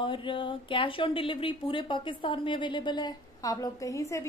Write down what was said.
और cash on delivery पूरे पाकिस्तान में अवेलेबल है, आप लोग कहीं से भी।